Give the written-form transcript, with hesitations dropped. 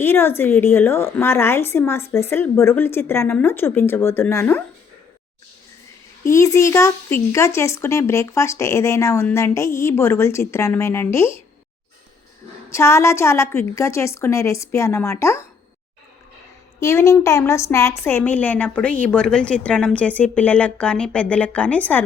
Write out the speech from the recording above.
ఈరోజు వీడియోలో మా రాయలసీమ స్పెషల్ బొరుగుల చిత్రాన్నంను చూపించబోతున్నాను. ఈజీగా క్విక్గా చేసుకునే బ్రేక్ఫాస్ట్ ఏదైనా ఉందంటే ఈ బొరుగుల చిత్రాన్నమేనండి. చాలా చాలా క్విక్గా చేసుకునే రెసిపీ అన్నమాట. ఈవినింగ్ టైంలో స్నాక్స్ ఏమీ లేనప్పుడు ఈ బొరుగుల చిత్రాన్నం చేసి పిల్లలకు కానీ పెద్దలకు కానీ సర్వ్